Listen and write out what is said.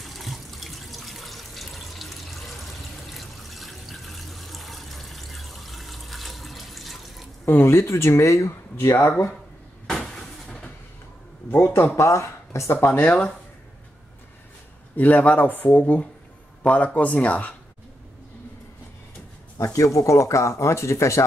1,5 litro de água. Vou tampar esta panela e levar ao fogo para cozinhar. Aqui eu vou colocar, antes de fechar